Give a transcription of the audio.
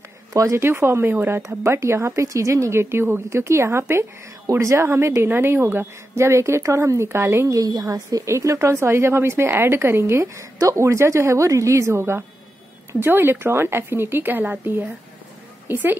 Positive form में हो रहा था, बट यहाँ पे चीजें निगेटिव होगी क्योंकि यहाँ पे ऊर्जा हमें देना नहीं होगा। जब एक इलेक्ट्रॉन हम निकालेंगे यहाँ से, एक इलेक्ट्रॉन सॉरी जब हम इसमें ऐड करेंगे तो ऊर्जा जो है वो रिलीज होगा, जो इलेक्ट्रॉन एफिनिटी कहलाती है। इसे।